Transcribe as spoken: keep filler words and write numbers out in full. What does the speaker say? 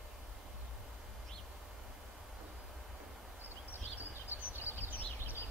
(no speech)